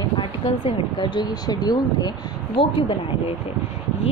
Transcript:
Article से हटकर जो ये शेड्यूल थे वो क्यों बनाए गए थे? ये।